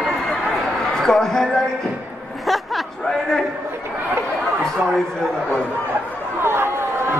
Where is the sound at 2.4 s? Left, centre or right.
Centre.